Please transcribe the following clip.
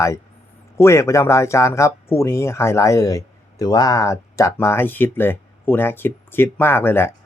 คู่เอกประจำรายการครับ คู่นี้ไฮไลท์เลย ถือว่าจัดมาให้คิดเลย คู่นี้คิดคิดมากเลยแหละ